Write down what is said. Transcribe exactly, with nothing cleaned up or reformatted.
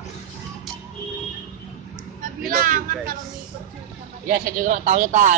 Nggak bilangan kalau ngikut. Ya saya juga nggak tahunya tadi.